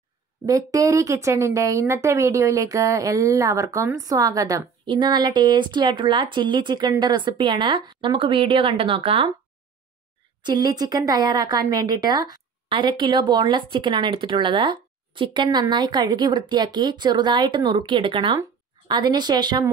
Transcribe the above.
ബത്തേരി കിച്ചണിന്റെ ഇന്നത്തെ വീഡിയോയിലേക്ക് എല്ലാവർക്കും സ്വാഗതം. ഇന്ന് നല്ല ടേസ്റ്റി ആയിട്ടുള്ള ചില്ലി ചിക്കന്റെ റെസിപ്പിയാണ്. നമുക്ക് വീഡിയോ കണ്ടു നോക്കാം. ചില്ലി ചിക്കൻ തയ്യാറാക്കാൻ വേണ്ടിയിട്ട് 1/2 കിലോ ബോൺലെസ് ചിക്കനാണ് എടുത്തിട്ടുള്ളത്. ചിക്കൻ നന്നായി കഴുകി വൃത്തിയാക്കി ചെറുതായിട്ട് നുറുക്കിയെടുക്കണം. അതിനുശേഷം